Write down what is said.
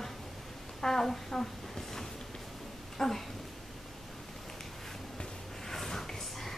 Ow, ow. Okay. Focus.